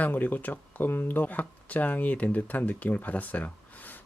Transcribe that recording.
그리고 조금 더 확장이 된 듯한 느낌을 받았어요.